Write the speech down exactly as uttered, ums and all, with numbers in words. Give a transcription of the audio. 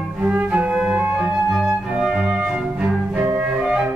(no speech)